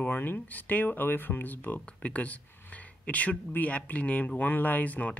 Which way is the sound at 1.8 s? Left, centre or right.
Left.